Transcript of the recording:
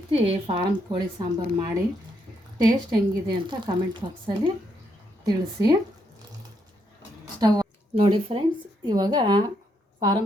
Form ಕೋಳಿ ಸಾಂಬಾರು ಮಾಡಿ taste ಹೆಂಗಿದೆ ಅಂತ ಕಮೆಂಟ್ ಬಾಕ್ಸಲ್ಲಿ ತಿಳಿಸಿ. ಸ್ಟವ್ ನೋಡಿ ಫ್ರೆಂಡ್ಸ್, ಇವಾಗ ಫಾರಂ.